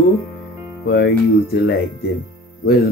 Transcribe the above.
For you to like them. Well,